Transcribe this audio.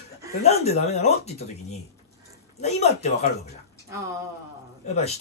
なんでダメなのって言った時に、今ってわかるわけじゃん。やっぱり。